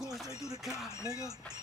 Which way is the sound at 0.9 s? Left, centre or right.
Left.